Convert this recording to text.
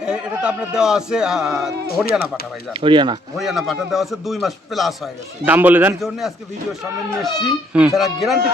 এটা তো আপনার দেওয়া আছে হরিয়ানা পাঠা ভাইজান। হরিয়ানা। হরিয়ানা পাঠা দেওয়া আছে, 2 মাস প্লাস হয়ে গেছে। দাম বলে দেন। এই জন্য আজকে ভিডিওর সামনে নিয়ে এসেছি, যারা গ্যারান্টি।